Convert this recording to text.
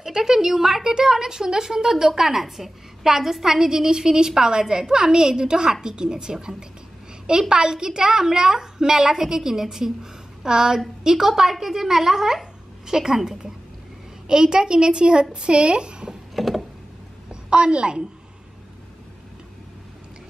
এটা একটা নিউ মার্কেটে অনেক সুন্দর সুন্দর দোকান আছে, রাজস্থানি জিনিস ফিনিশ পাওয়া যায়। তো আমি এই দুটো হাতি কিনেছি ওখান থেকে। এই পালকিটা আমরা মেলা থেকে কিনেছি, ইকো পার্কে যে মেলা হয় সেখান থেকে। এইটা কিনেছি হচ্ছে অনলাইন।